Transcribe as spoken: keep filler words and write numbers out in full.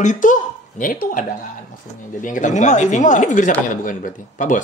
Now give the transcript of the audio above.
Itu? Ya itu ada kan maksudnya. Jadi yang kita buka ini Ini mah- ini mah- figur, ini figur siapa yang kita buka ini berarti? Pak Bos.